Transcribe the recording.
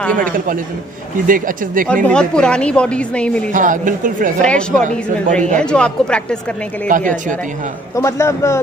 है medical college में कि देख अच्छे से देखने नहीं और बहुत देते। पुरानी बॉडीज नहीं मिली। हाँ, बिल्कुल फ्रेश बॉडीज मिल रही हैं जो आपको प्रैक्टिस करने के लिए काफ़ी अच्छी होती है। हाँ, तो मतलब।